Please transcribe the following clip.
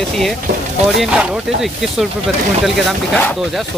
है और ये इनका लोट है जो 2100 रुपये प्रति क्विंटल के दाम बिका 2016।